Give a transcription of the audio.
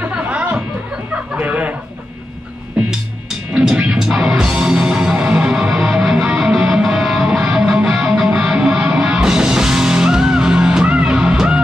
好。 OK。